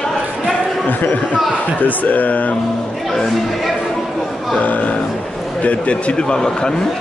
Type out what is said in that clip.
Der Titel war vakant.